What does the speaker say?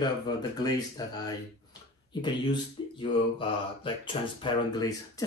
Of the glaze that you can use your like transparent glaze.